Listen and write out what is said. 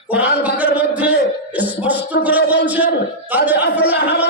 কোরআন পাকের মধ্যে স্পষ্ট করে বলছেন, কাদ আফলাহা।